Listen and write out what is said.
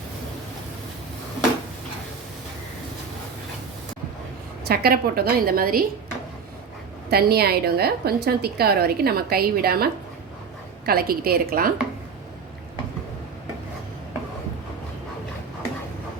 சர்க்கரை போட்டதும் இந்த மாதிரி தண்ணி ஆகிடுங்க. கொஞ்சம் திக்காகிற வரைக்கும் நம்ம கை விடாமல் கலக்கிக்கிட்டே இருக்கலாம்.